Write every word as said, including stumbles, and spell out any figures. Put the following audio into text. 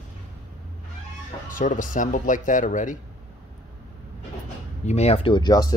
Sort of assembled like that already. You may have to adjust it.